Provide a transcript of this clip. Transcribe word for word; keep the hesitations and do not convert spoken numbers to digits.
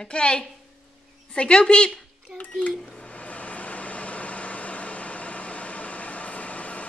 Okay, say go Peep. Go Peep.